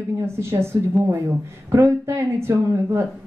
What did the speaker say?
Гнет сейчас судьбу мою, кроют тайны темную.